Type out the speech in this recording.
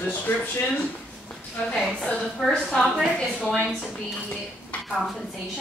Description. Okay, so the first topic is going to be compensation.